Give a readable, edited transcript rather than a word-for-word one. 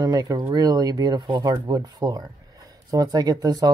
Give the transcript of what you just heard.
To make a really beautiful hardwood floor. So once I get this all